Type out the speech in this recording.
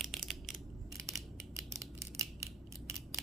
(no speech)